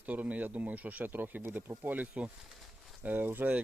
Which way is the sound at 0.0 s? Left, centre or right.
Centre.